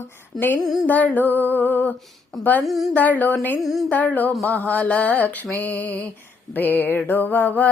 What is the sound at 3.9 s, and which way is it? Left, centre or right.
Mantra, left.